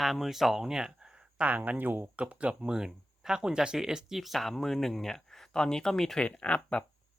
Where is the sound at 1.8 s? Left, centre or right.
Right.